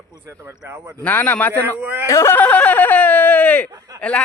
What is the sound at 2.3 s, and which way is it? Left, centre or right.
Speech, left.